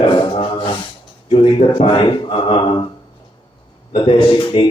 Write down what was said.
During that time, na-designate.